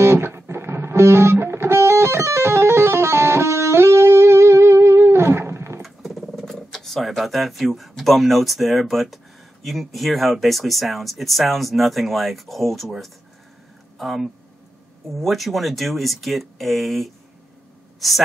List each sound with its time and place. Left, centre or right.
0.0 s music: right
5.8 s a sound: centre
8.0 s speech: centre